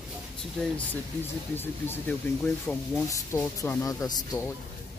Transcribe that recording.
Today is a busy, busy, busy day. We've been going from one store to another store.